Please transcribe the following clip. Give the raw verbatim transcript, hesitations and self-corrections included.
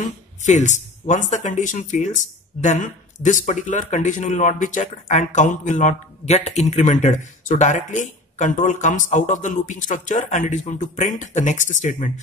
Fails. Once the condition fails, then this particular condition will not be checked and count will not get incremented. So directly control comes out of the looping structure and it is going to print the next statement.